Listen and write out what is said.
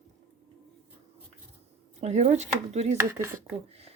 Огірочки буду різати таку.